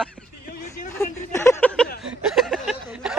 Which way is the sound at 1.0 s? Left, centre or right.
Centre.